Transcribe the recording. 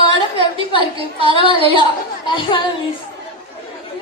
உடம்பு எப்படி இருக்கு? பரவாயில்லையா? பரவாயில்ல மிஸ்.